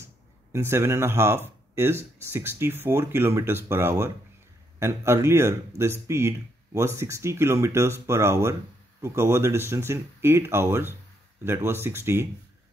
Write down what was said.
In 7.5 is 64 kilometers per hour, and earlier the speed was 60 kilometers per hour to cover the distance in 8 hours, that was 60.